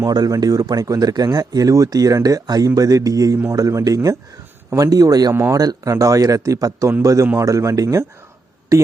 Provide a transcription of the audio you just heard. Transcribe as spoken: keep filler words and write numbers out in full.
Model வண்டி விற்பனைக்கு வந்திருக்குங்க. எழுபத்தி இரண்டு ஐம்பது டிஐ மாடல் வண்டிங்க. வண்டியுடைய மாடல் ரெண்டாயிரத்தி பத்தொன்பது மாடல் வண்டிங்க.